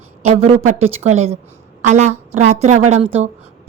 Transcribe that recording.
ఎవ్వరూ పట్టించుకోలేదు. అలా రాత్రి అవ్వడంతో.